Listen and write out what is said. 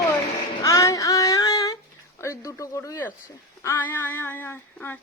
আয় আয় আয় আয়, ওই দুটো গরুই আছে। আয় আয় আয় আয় আয়।